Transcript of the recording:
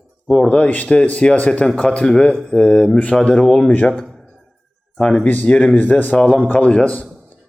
Orada işte siyaseten katil ve müsaade olmayacak. Hani biz yerimizde sağlam kalacağız.